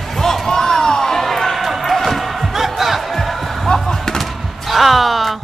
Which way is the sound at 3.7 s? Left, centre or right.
Centre.